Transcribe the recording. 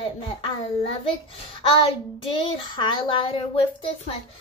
Man, I love it. I did highlighter with this. Like,